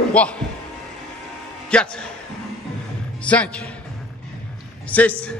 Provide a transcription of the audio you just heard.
3, 4, 5, 6.